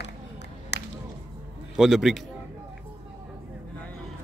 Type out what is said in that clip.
Gol de Priqui.